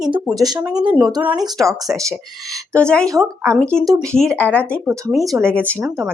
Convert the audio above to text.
কিন্তু পুজোর সময় কিন্তু নতুন অনেক স্টকস আসে। তো যাই হোক, আমি কিন্তু ভিড় এড়াতে প্রথমেই চলে গেছিলাম। তোমাদের।